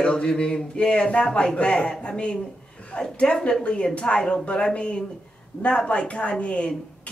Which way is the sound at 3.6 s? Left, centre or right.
Left.